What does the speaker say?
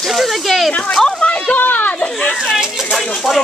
This is a game. Oh my god!